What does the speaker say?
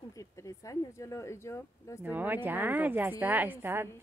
Cumplir 3 años, yo lo estoy No, ya está.